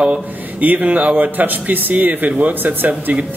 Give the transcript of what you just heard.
Even our touch PC, if it works at 70